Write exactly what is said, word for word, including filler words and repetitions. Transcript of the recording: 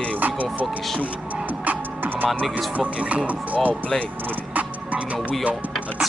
Yeah, we gon' fucking shoot. How my niggas fucking move, all black with it. You know we on a.